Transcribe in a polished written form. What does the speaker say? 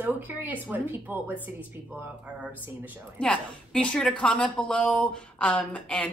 So curious what cities people are seeing the show in. Yeah. So, be sure to comment below and